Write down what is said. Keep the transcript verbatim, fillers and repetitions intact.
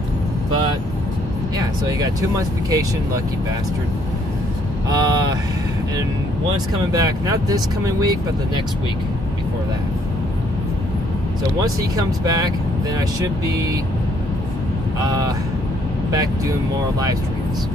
But, yeah, so he got two months vacation, lucky bastard. Uh, and one's coming back, not this coming week, but the next week before that. So once he comes back, then I should be, uh, back doing more live streams.